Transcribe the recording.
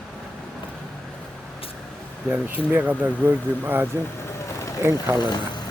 Yani şimdiye kadar gördüğüm ağacın en kalını.